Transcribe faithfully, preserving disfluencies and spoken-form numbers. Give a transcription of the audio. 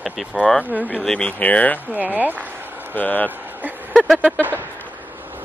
Before we living here, Yeah. but.